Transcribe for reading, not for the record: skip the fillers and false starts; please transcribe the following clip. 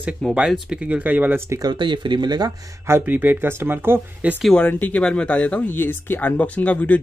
एक mobile speaker का ये वाला स्टिकर होता है, ये फ्री मिलेगा हर प्रीपेड कस्टमर को। इसकी वारंटी के बारे में बता देता हूँ, ये इसकी अनबॉक्सिंग का वीडियो।